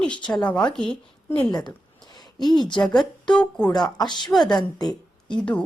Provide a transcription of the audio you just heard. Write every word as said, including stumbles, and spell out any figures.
ನಿಶ್ಚಲವಾಗಿ ನಿಲ್ಲದು. ಈ ಜಗತ್ತೂ ಕೂಡ ಅಶ್ವದಂತೆ ಇದು.